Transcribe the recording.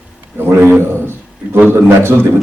त्यामुळे it was a natural thing.